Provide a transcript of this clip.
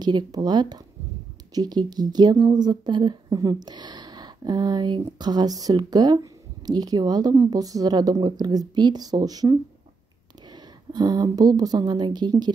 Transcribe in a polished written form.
Керек болады. Жеке гигиеналық заттары, қағаз сүлгі екеу алдым. Бұлсыз роддомға кіргізбейді, сол үшін. Бұл босанғаннан кейін.